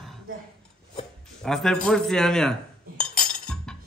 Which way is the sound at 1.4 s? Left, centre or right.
Centre.